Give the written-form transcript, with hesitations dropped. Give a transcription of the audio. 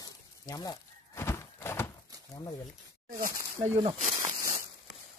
ยำแล้ว ยำแล้ว ได้อยู่เนาะ